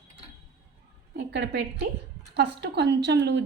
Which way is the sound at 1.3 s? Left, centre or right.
Right.